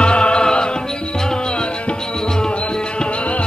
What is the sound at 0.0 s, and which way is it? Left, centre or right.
Music, left.